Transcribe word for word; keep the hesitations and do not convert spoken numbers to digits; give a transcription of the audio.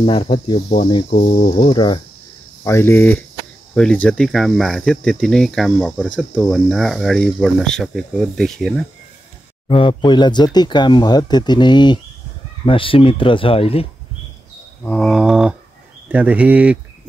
मार्फत यो बनेको हो र अहिले पहिले जति काम भएको थियो त्यति नै काम भएको रहेछ, त्योभन्दा अगाडि बढ्न सकेको देखिएन। र पहिला जति काम भयो त्यति नैमा सीमित रहेछ अहिले। त्यहाँदेखि।